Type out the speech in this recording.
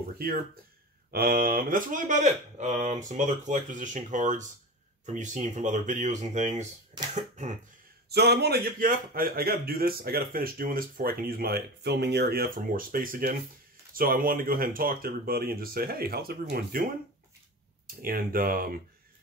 Over here. And that's really about it. Some other collector's edition cards from you've seen from other videos and things. So I want to yip yap. I got to do this. I got to finish doing this before I can use my filming area for more space again. So I wanted to go ahead and talk to everybody and just say, hey, how's everyone doing? And